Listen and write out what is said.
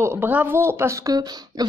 Bravo, parce que.